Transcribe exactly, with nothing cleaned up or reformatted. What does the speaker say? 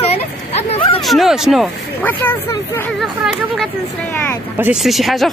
شنو شنو؟ بغيت نشري شي حاجة أخرى، بغيت نشري هذا. بغيتي تشري شي حاجة.